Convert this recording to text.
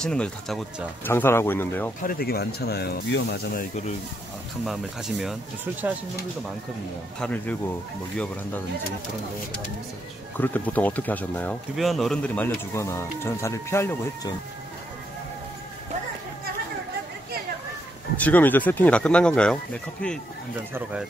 하시는 거죠, 다짜고짜. 장사를 하고 있는데요. 칼이 되게 많잖아요. 위험하잖아요. 이거를 악한 마음을 가지면 술 취하신 분들도 많거든요. 칼을 들고 뭐 위협을 한다든지 그런 경우도 많이 있었죠. 그럴 때 보통 어떻게 하셨나요? 주변 어른들이 말려주거나 저는 자리를 피하려고 했죠. 지금 이제 세팅이 다 끝난 건가요? 네, 커피 한 잔 사러 가야.